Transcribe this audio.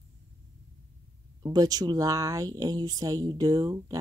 But you lie and you say you do.